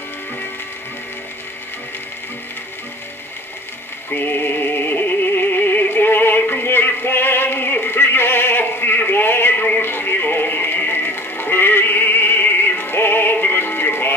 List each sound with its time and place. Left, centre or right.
4.1 s music: left